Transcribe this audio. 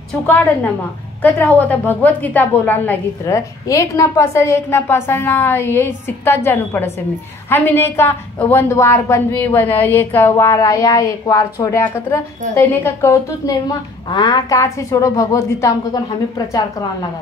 चुकाड नमा कत्र हो आता भगवद्गीता बोलायला लागित्र एक ना पासळ एक ना पासळ ना ये सिकताच जाणू पडस मी. हमी नाही का ಒಂದ್ ವಾರ ಬಂದ್ವಿ, एक वार आया, एक वार छोड्या कत्र तैने का कळतूच नाही. मग हा का छे छोडो भगवद्गीता आमका हमी प्रचार करायला लागा.